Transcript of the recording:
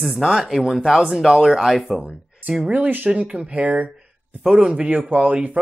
This is not a $1,000 iPhone, so you really shouldn't compare the photo and video quality from